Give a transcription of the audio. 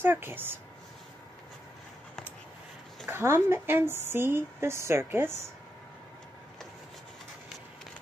Circus. Come and see the circus.